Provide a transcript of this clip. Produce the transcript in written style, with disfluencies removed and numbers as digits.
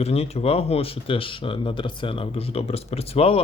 Зверніть увагу, що теж на драценах дуже добре спрацювало.